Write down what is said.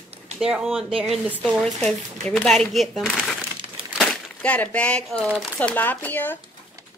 They're in the stores because everybody get them. Got a bag of tilapia.